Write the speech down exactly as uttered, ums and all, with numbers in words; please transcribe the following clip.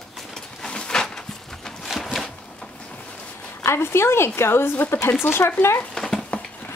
I have a feeling it goes with the pencil sharpener.